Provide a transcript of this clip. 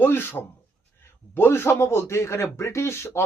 বৈষম্য বলতে এখানে ব্রিটিশ।